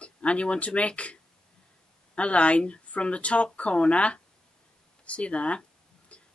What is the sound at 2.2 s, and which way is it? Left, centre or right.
Speech, left.